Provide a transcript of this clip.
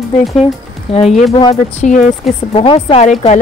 देखें, ये बहुत अच्छी है, इसके बहुत सारे कलर।